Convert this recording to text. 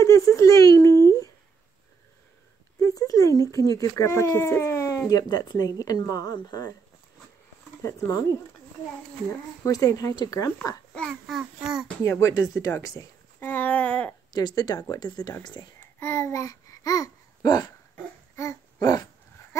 This is Lainey. This is Lainey. Can you give Grandpa kisses? Yep, that's Lainey. And Mom, huh? That's Mommy. Yep. We're saying hi to Grandpa. Yeah, what does the dog say? There's the dog. What does the dog say? Woof. Woof.